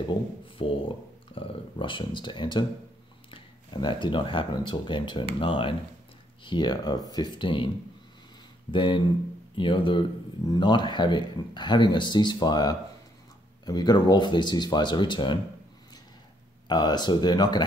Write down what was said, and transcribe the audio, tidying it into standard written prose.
For Russians to enter, and that did not happen until game turn 9 here of 15. Then, you know, the not having a ceasefire, and we've got to roll for these ceasefires every turn, so they're not going to